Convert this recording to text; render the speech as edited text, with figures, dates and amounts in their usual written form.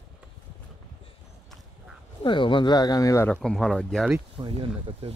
Na jó van, drágám, én lerakom, haladjál itt, majd jönnek a többi.